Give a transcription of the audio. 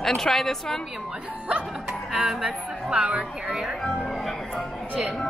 And try this one. Opium one. And that's the flower carrier. Gin.